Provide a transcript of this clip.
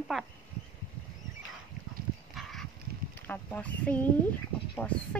4. Apa sih? Apa sih?